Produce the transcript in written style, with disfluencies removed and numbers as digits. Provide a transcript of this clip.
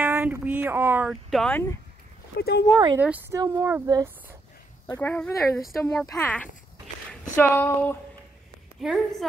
And we are done. But don't worry, there's still more of this. Like right over there, there's still more path. So here's